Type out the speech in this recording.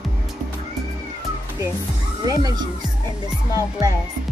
This lemon juice in the small glass.